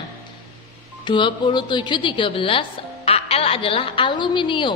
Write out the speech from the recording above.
2713 Al adalah aluminium.